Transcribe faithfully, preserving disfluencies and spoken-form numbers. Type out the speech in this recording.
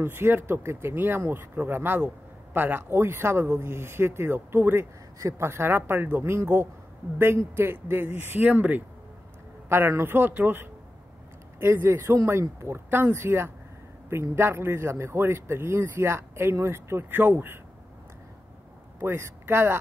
Concierto que teníamos programado para hoy sábado diecisiete de octubre se pasará para el domingo veinte de diciembre. Para nosotros es de suma importancia brindarles la mejor experiencia en nuestros shows, pues cada